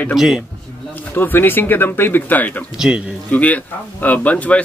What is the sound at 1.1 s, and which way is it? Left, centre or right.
Speech, left.